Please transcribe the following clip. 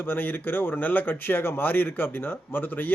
இருக்கிற ஒரு நல்ல கட்சியாக மாறி இருக்கு அப்படின்னா மருத்துவர்.